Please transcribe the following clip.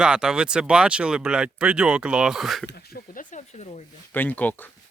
Ребята, ви це бачили, блядь, пеньок нахуй. А що, куди це взагалі дорога йде? Пенькок.